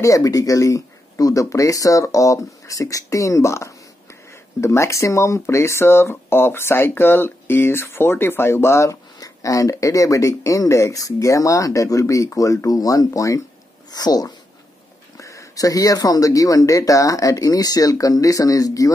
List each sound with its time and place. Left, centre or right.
0.0 s speech: left
13.9 s speech: left
15.1 s speech: left